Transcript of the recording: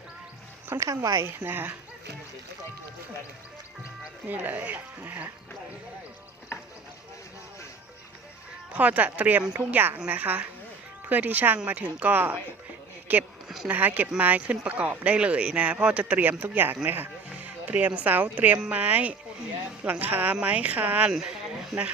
ค่อนข้างไวนะคะ นี่เลยนะคะ พอจะเตรียมทุกอย่างนะคะ เพื่อที่ช่างมาถึงก็ เก็บนะคะ เก็บไม้ขึ้นประกอบได้เลยนะพ่อจะเตรียมทุกอย่างเลยค่ะ เตรียมเสาเตรียมไม้ หลังคาไม้คาน นะคะ